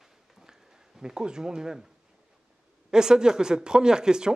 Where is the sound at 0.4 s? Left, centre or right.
Centre.